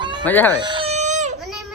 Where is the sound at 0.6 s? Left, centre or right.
Centre.